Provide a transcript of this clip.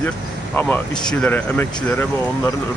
Ama işçilere, emekçilere ve onların